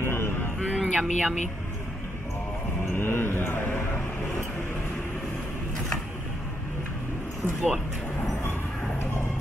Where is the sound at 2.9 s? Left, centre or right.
Left.